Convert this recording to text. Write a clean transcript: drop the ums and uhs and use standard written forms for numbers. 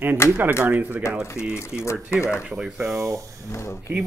And he's got a Guardians of the Galaxy keyword too, actually. So he